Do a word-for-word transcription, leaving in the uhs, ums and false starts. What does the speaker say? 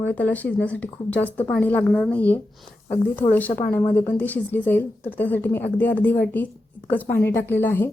त्याला शिजण्यासाठी खूप जास्त पाणी लागणार नाही आहे, अगदी थोड्याशा पाण्यामध्ये पण ती शिजली जाईल. तर त्यासाठी मी अगदी अर्धी वाटी इतकंच पाणी टाकलेलं आहे.